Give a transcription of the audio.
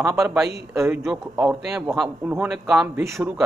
वहाँ पर भाई जो औरतें हैं वहाँ उन्होंने काम भी शुरू कर।